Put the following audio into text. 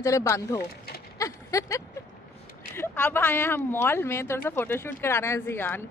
चले बंद हो। अब आए हैं हम मॉल में, थोड़ा सा फोटोशूट कराना है जियान।